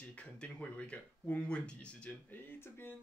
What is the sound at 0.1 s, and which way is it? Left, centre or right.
Speech, left.